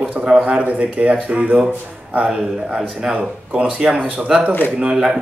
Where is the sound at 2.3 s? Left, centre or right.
Centre.